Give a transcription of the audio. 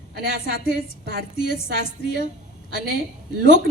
અને આ સાથે જ ભારતીય શાસ્ત્રીય અને લોક.